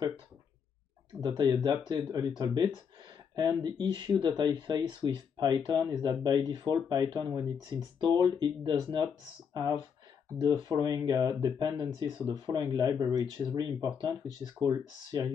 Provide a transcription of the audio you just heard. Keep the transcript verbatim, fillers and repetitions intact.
That I adapted a little bit. And the issue that I face with Python is that by default, Python, when it's installed, it does not have the following uh, dependency, so the following library, which is really important, which is called Serial.